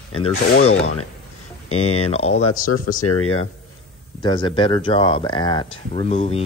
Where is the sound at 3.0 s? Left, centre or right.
Left.